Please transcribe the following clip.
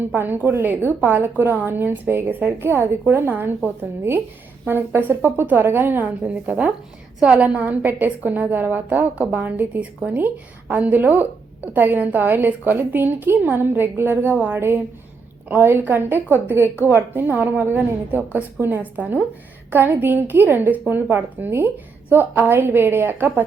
పని కూడా లేదు. పాలకూర ఆనియన్స్ వేగేసరికి అది కూడా నానిపోతుంది. మనకు పెసరపప్పు త్వరగానే నానుతుంది కదా. సో అలా నానపెట్టేసుకున్న తర్వాత ఒక బాండి తీసుకొని అందులో తగినంత ఆయిల్ వేసుకోవాలి. దీనికి మనం రెగ్యులర్గా వాడే ఆయిల్ కంటే కొద్దిగా ఎక్కువ పడుతుంది. నార్మల్గా నేనైతే ఒక్క స్పూన్ వేస్తాను, కానీ దీనికి 2 స్పూన్లు పడుతుంది. సో ఆయిల్ వేడయ్యాక.